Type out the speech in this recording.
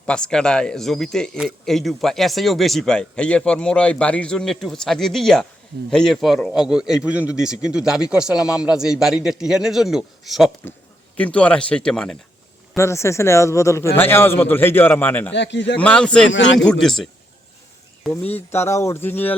5 কাটা জমিতে এইটুকু পায়, এসেও বেশি পায়। হেইয়ের পর মোরা ওই বাড়ির জন্য একটু ছাড়িয়ে দিয়া হেইয়ের পর এই পর্যন্ত দিয়েছি। কিন্তু দাবি করছিলাম আমরা যে এই বাড়িটা টিহানের জন্য সবটুকু, কিন্তু ওরা সেইটা মানে না। আপনারা চাইছেন আওয়াজ বদল করে। হ্যাঁ, আওয়াজ বদল সেইটা ওরা মানে না, মানছে 3 ফুট দিছে। জমি তারা অরিজিনাল।